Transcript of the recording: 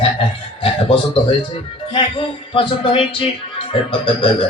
পছন্দ হয়েছে? হ্যাঁ গো, পছন্দ হয়েছে।